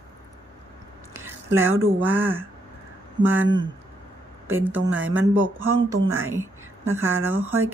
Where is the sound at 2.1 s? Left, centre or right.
Centre.